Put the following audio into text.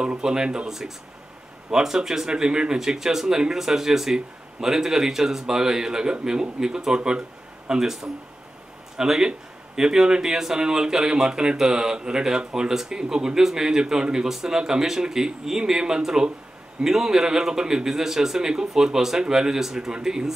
44966 WhatsApp చేసినట్లు immediate మేము check చేస్తాం. దాన్ని ఇమీడియట్ సెర్చ్ చేసి మరింతగా రీఛార్జెస్ బాగా అయ్యేలాగా మేము మీకు తోడ్పాటు అందిస్తాము. అలాగే AP online TS అనే వాళ్ళకి, అలాగే mart connect direct app హోల్డర్స్కి ఇంకో గుడ్ న్యూస్ మేము ఏం చెప్పామంటే, మీకు వస్తున్న కమిషన్కి ఈ మే మంత్లో మినిమం 20,000 రూపాయలు మీరు బిజినెస్ చేస్తే మీకు 4% వాల్యూ చేసినటువంటి.